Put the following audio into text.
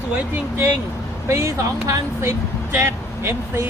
สวยจริงๆ ปี 2017 MC.